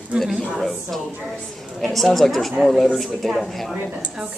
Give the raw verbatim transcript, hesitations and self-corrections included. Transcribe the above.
that he wrote. And it sounds like there's more letters, but they don't have them. Okay.